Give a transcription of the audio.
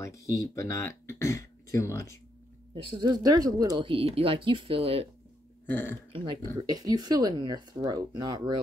Like heat, but not too much. There's a little heat. Like, you feel it. Huh. And like, if you feel it in your throat, not really.